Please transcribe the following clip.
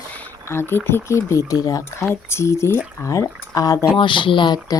আগে থেকে বেটে রাখা জিরে আর আদা মশলাটা।